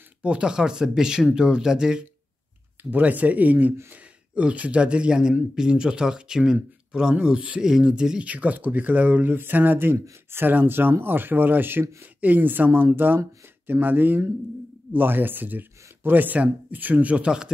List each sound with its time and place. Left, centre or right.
0.2 s speech: right
2.8 s speech: right; by 8.3 s centre
8.3 s speech: right